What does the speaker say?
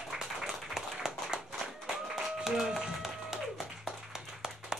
Cheers.